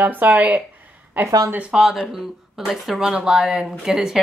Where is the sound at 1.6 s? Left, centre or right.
Centre.